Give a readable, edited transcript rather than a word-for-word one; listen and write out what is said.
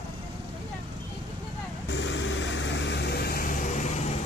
ये कितने का है?